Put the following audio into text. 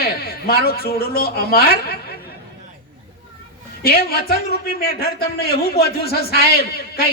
મારો ચૂડલો અમર. એ વચન રૂપી મેઠર તમને એવું બોધ્યું છે સાહેબ કે.